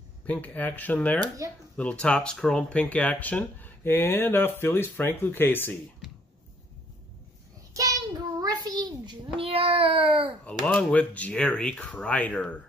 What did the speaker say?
Pink action there. Yep. Little Topps Chrome pink action. And Phillies Frank Lucchesi. Ken Griffey Jr. Along with Jerry Kreider.